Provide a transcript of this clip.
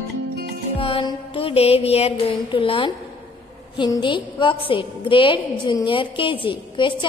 Everyone, today we are going to learn Hindi worksheet, grade junior KG. Question.